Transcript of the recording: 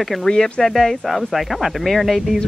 Cooking ribs that day, so I was like, I'm about to marinate these